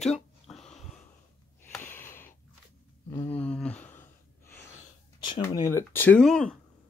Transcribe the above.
Terminator 2.